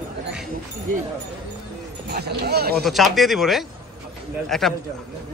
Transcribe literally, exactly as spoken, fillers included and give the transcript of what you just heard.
ও তো চাপ দিয়ে দিব রে একটা।